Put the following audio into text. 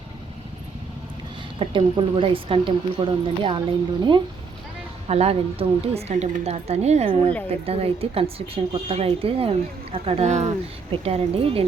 ఇక్కడ టెంపుల్ కూడా, ISKCON temple కూడా ఉందండి ఆ లైన్లోనే. అలా వెళ్తూ ఉంటే ఇస్కాన్ టెంపుల్ దాటుతానే పెద్దగా అయితే కన్స్ట్రక్షన్ కొత్తగా అయితే అక్కడ పెట్టారండి. నేను.